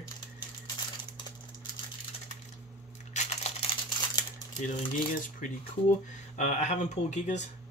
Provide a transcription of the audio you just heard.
Ditto and Gigas, pretty cool. I haven't pulled Gigas.